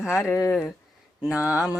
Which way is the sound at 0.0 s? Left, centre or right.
Left.